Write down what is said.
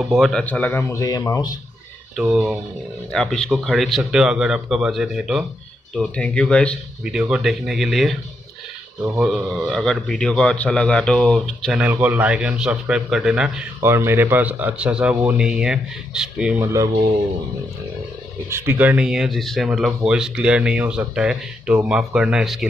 बहुत अच्छा लगा मुझे ये माउस, तो आप इसको ख़रीद सकते हो अगर आपका बजट है तो। तो thank you guys video को देखने के लिए। तो अगर वीडियो को अच्छा लगा तो चैनल को like and subscribe कर देना। और मेरे पास अच्छा सा वो नहीं है, मतलब वो स्पीकर नहीं है जिससे मतलब वॉइस क्लियर नहीं हो सकता है, तो माफ़ करना इसके।